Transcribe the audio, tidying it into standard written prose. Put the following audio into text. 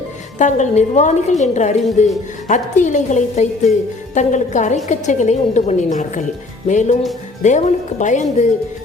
தாங்கள் நிர்வாணிகள் என்று அறிந்து அத்தி இலைகளை தைத்து தங்களுக்கு அரைக்கச்சைகளை உண்டு பண்ணினார்கள். மேலும் தேவனுக்கு பயந்து.